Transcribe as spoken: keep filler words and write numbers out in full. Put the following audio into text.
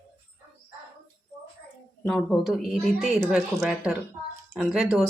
ನೋಡ್ಬೋದು, ಈ ರೀತಿ ಇರಬೇಕು ಬ್ಯಾಟರು. ಅಂದರೆ ದೋಸೆ.